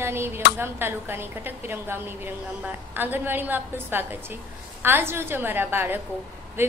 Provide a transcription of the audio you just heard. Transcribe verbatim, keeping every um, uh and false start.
વિરમગામ તાલુકાની ઘટક વિરમગામની વિરમગામ આંગણવાડીમાં આપનું સ્વાગત છે. આજ રોજ અમારા બાળકો.